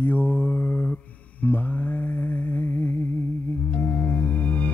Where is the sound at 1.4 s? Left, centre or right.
Left.